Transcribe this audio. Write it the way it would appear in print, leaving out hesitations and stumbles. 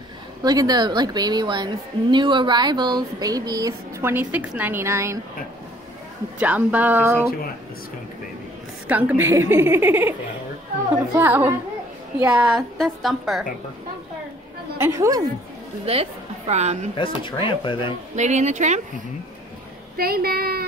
Look at the like baby ones. New arrivals, babies, $26.99. Jumbo. Just what you want, a skunk baby. Skunk baby. Flower. Flower. Yeah, that's Thumper. Thumper. And who is this from? That's a Tramp, I think. Lady and the Tramp? Mm-hmm. Famous.